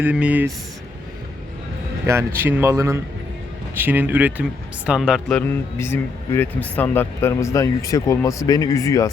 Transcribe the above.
Miyiz? Yani Çin malının, Çin'in üretim standartlarının bizim üretim standartlarımızdan yüksek olması beni üzüyor.